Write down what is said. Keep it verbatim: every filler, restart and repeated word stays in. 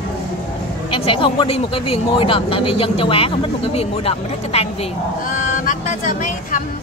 Em sẽ không có đi một cái viền môi đậm, tại vì dân châu Á không thích một cái viền môi đậm mà thích cái tan viền. เอ่อมาสเตอร์จะไม่ทำ